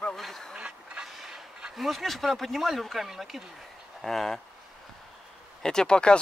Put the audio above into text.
Мы с Мишей прям поднимали руками и накидывали. А. Я тебе показываю.